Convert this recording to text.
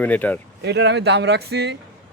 এটার? এটার আমি দাম রাখছি।